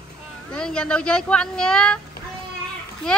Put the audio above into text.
Đừng giành đồ chơi của anh nha. Nha.